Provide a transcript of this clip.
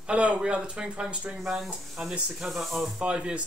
Hello, we are the Twang Twang String Band, and this is a cover of 5 Years.